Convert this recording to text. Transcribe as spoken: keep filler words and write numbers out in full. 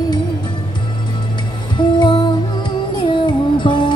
忘了吧。